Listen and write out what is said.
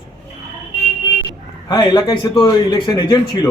হ্যাঁ, এলাকায় সে তো ইলেকশন এজেন্ট ছিল।